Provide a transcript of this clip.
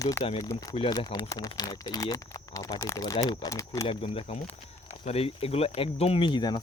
ভিডিওতে আমি একদম খুলে দেখাবো, সমস্যা না, একটা ইয়ে পার্টিতে বা যাই হোক আমি খুলে একদম দেখাবো। আপনার এগুলো একদম মিহি ধান।